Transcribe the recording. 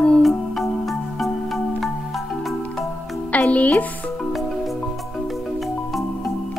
अलिफ।